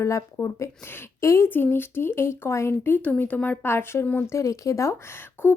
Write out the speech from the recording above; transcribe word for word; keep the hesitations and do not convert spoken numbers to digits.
লাভ করবে। এই জিনিসটি, এই কয়েনটি তুমি তোমার পার্সের মধ্যে রেখে দাও, খুব।